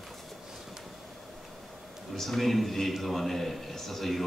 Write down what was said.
우리 선배님들이 그동안에 애써서 이루어.